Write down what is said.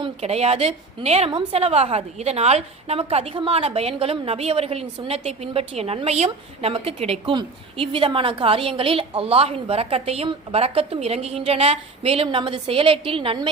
கிடையாது, நேரமும் செலவாகாது. இதனால் நமக்கு அதிகமான பயன்களும் நபி அவர்களின் சுன்னத்தை பின்பற்றிய நன்மையும் நமக்கு கிடைக்கும். இவ்விதமான காரியங்களில் அல்லாஹின் பரக்கத்தும் இறங்குகின்றன. மேலும் நமது செயலேட்டில் நன்மை.